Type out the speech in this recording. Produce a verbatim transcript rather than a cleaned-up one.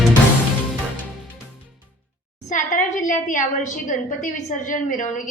सातारा जिल्ह्यात यावर्षी गणपती विसर्जन मिरवणुकी.